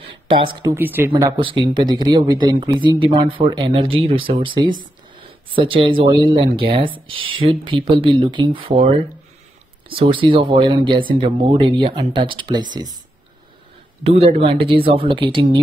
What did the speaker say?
Task 2 की statement आपको screen पे दिख रही है। With the increasing demand for energy resources such as oil and gas, should people be looking for sources of oil and gas in remote area, untouched places? Do the advantages of locating new